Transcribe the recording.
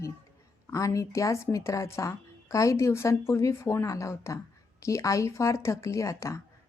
आणि त्याच मित्राचा काही दिवसांपूर्वी फोन आला होता की आई फार थकली आता.